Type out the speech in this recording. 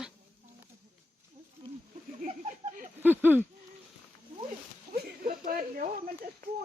เปิดเดี๋ยวมันจะพูด